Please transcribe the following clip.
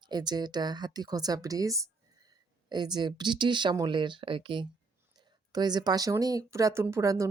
এই যে এটা হাতিখোঁচা ব্রিজ, এই যে ব্রিটিশ আমলের আর কি। তো এই যে পাশে অনেক পুরাতন পুরাতন।